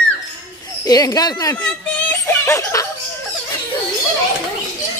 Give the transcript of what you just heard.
ఏం కాదు నాని.